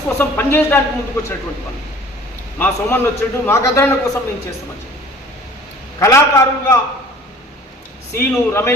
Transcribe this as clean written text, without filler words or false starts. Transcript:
కోసం పనిచేయడానికి ముందుకు వచ్చినటువంటి వాళ్ళు. మా సోమన్న వచ్చిండు, మా గద్దరన్న కోసం మేము చేస్తామని చెప్పి కళాకారులుగా సీను, రమేష్.